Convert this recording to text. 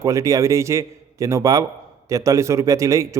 Quality આવી રહી છે, જેનો ભાવ 4300 રૂપિયાથી લઈ.